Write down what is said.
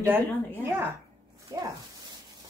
Done? Put it on there, yeah. Yeah.